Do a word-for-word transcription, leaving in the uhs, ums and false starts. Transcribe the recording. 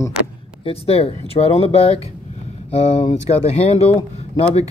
It's there. It's right on the back. Um, it's got the handle. Now,